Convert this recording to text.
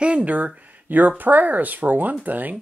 Hinder your prayers, for one thing.